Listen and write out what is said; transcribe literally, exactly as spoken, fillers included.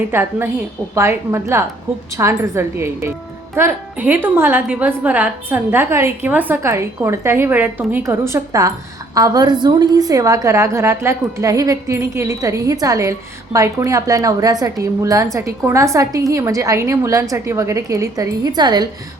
त्यातनंही उपायमधला खूप छान रिझल्ट येईल. तर हे तुम्हाला दिवसभरात संध्याकाळी किंवा सकाळी कोणत्याही वेळेत तुम्ही करू शकता. आवर्जून ही सेवा करा. घरातल्या कुठल्याही व्यक्तीने केली तरीही चालेल. बायकोनी आपल्या नवऱ्यासाठी, मुलांसाठी, कोणासाठीही, म्हणजे आईने मुलांसाठी वगैरे केली तरीही चालेल.